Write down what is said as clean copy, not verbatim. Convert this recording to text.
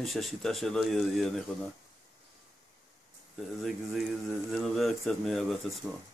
שהשיטה שלו היא הנכונה. זה נובע קצת מאהבת עצמו.